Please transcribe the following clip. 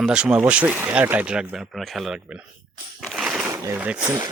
বান্ধার সময় অবশ্যই air tight রাখবেন, আপনারা খেয়াল রাখবেন। এই দেখছেন।